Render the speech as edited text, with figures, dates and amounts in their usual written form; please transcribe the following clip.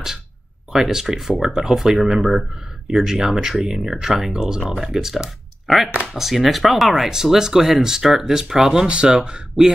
quite as straightforward, but hopefully you remember your geometry and your triangles and all that good stuff. All right, I'll see you next problem. All right, so let's go ahead and start this problem. So we